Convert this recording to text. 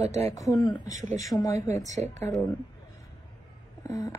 এটা এখন আসলে সময় হয়েছে, কারণ।